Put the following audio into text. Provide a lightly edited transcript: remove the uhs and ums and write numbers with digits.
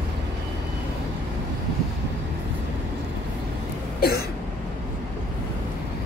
(no speech)